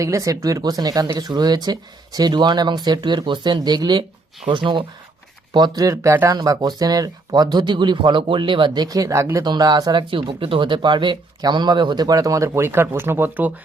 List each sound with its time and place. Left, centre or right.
0.0 s speech: right
4.4 s speech: right
5.5 s speech: right
6.3 s speech: right
9.4 s speech: right
10.0 s speech: right